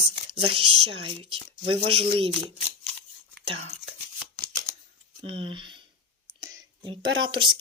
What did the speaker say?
Захищають. Ви важливі. Так. Імператорський.